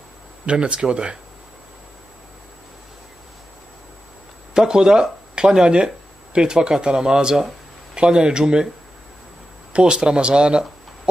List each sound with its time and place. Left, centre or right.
0.5 s speech: right
4.6 s speech: centre
9.7 s speech: right